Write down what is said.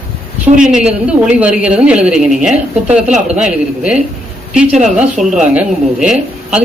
சூரியனிலிருந்து ஒளி வருகிறதுன்னு எழுதுறீங்க நீங்க. புத்தகத்தில் அப்படிதான் எழுதியிருக்குது. டீச்சர் தான் சொல்றாங்கங்கும் போது அது.